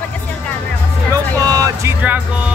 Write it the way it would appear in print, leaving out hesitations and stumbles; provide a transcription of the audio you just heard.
Kasi yung camera ko. Hello po, G-Dragon.